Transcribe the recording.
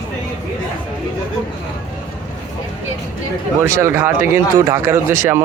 বরিশাল ঘাটে কিন্তু ঢাকার উদ্দেশ্যে এমন।